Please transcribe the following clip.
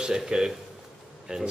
Echo and